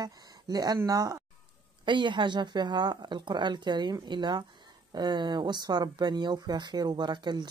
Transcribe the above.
لأن اي حاجة فيها القرآن الكريم إلى وصفه ربانية وفيها خير وبركة.